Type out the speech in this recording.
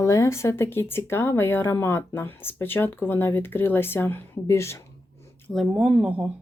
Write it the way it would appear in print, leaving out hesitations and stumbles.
Але все-таки цікава і ароматна. Спочатку вона відкрилася більш лимонного.